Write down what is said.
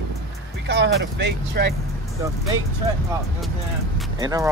We call her the fake track hawk, you know what I'm saying? Ain't nothing wrong.